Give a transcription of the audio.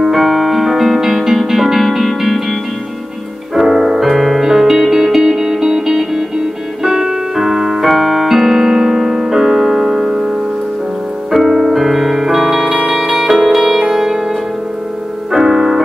(no speech)